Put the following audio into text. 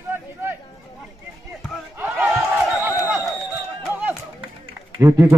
Duty ko.